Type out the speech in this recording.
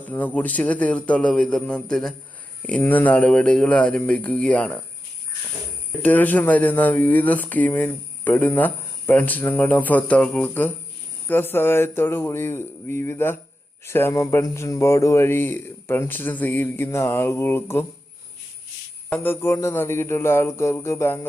കുടിശ്ശിക തീർത്തുള്ള വിതരണത്തിന് ഇന്ന് നടപടികൾ ആരംഭിക്കുകയാണ്. 8 ലക്ഷം വരുന്ന വിവിധ സ്കീമിൽ പെടുന്ന പെൻഷൻ ഗുണഭോക്താക്കൾക്ക് സർക്കാർ സഹായത്തോടു കൂടി വിവിധ ക്ഷേമ പെൻഷൻ ബോർഡ് വഴി പെൻഷൻ സ്വീകരിക്കുന്ന ആളുകൾക്കും ബാങ്ക് അക്കൗണ്ട് നൽകിയിട്ടുള്ള ആൾക്കാർക്ക് ബാങ്ക്.